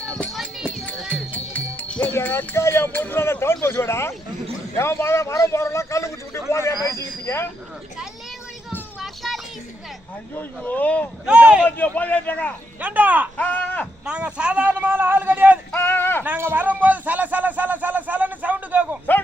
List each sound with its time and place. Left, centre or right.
1.3 s music: left
2.2 s speech: left
2.6 s a man's voice: left
2.9 s a man's voice: left
9.0 s children playing: centre
10.3 s speech: left
11.3 s speech: centre
11.6 s speech: left
12.8 s speech: right
13.3 s a sound: left
14.0 s speech: centre
14.7 s a man's voice: right
15.7 s a sound: left
16.4 s speech: right